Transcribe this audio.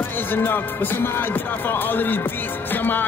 Is enough, but somehow I get off on all of these beats. Somehow.